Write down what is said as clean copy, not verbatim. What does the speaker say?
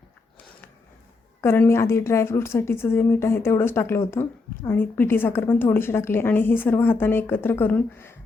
कारण मी आधी ड्रायफ्रूटसाठीचं जे मीठ आहे तेवढंच टाकलं होतं आणि पिठी साखर पण थोडीशी टाकली आणि हे सर्व हाताने एकत्र करून.